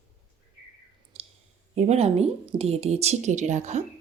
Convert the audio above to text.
এবার আমি দিয়ে দিয়েছি কেটে রাখা।